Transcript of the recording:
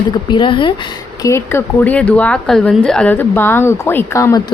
அதுக்கு பிறகு கேட்கக்கூடிய துவாக்கள் வந்து, அதாவது பாங்குக்கும் இக்காமத்துக்கும்.